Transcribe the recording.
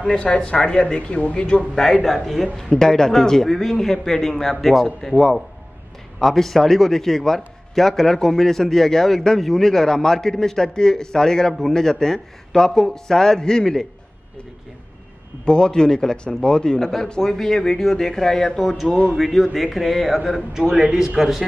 आपने शायद साड़ियाँ देखी होगी जो डाइड आती है, डाइड आती है जी, वीविंग है पैडिंग में, आप देख सकते हैं। वाह, आप इस साड़ी को देखिए एक बार, क्या कलर कॉम्बिनेशन दिया गया है और एकदम यूनिक लग रहा है। मार्केट में इस टाइप की साड़ी अगर आप ढूंढने जाते हैं तो आपको शायद ही मिले। ये देखिए, बहुत यूनिक कलेक्शन, बहुत ही यूनिक कलेक्शन। अगर कोई भी ये वीडियो देख रहा है या तो जो वीडियो देख रहे हैं, अगर जो लेडीज घर से